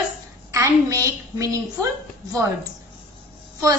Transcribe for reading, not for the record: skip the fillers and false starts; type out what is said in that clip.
And make meaningful words. First.